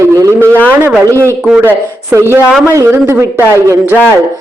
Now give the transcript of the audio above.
எளிமையான வழியை கூட செய்யாமல் இருந்துவிட்டாய் என்றால்,